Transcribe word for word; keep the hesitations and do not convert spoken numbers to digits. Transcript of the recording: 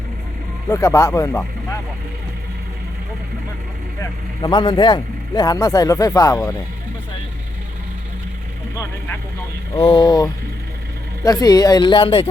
รถกระบะบ่แม่นบ่ มาบ่ โอ้มันน้ำมันมันแพง น้ำมันมันแพงเลยหันมาใส่รถไฟฟ้าบ่นี่ มาใส่ นอนให้หนักกว่าเก่าอีก โอ้ จังซี่ไอ้แล่นได้